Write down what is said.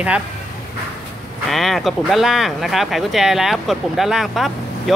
ครับ กดปุ่มด้านล่างนะครับไขกุญแจแล้วกดปุ่มด้านล่างปั๊บย